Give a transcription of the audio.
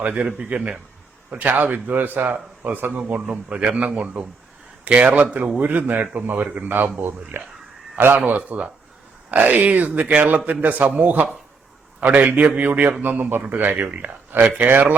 പ്രചരിപ്പിക്കുന്നതാണ്. പക്ഷെ ആ വിദ്വേഷ പ്രസംഗം കൊണ്ടും പ്രചരണം കൊണ്ടും കേരളത്തിൽ ഒരു നേട്ടവും അവർക്ക് ഉണ്ടാകാൻ പോകുന്നില്ല. അതാണ് വസ്തുത. ഈ കേരളത്തിന്റെ സമൂഹം അവിടെ LDF UDF എന്നൊന്നും പറഞ്ഞിട്ട് കാര്യമില്ല. കേരള